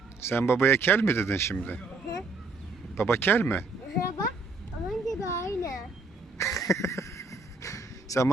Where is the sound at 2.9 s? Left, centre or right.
Left.